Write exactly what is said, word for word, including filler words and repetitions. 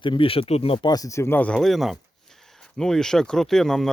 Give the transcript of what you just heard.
Тим більше тут на пасіці в нас глина. Ну і ще кроти нам.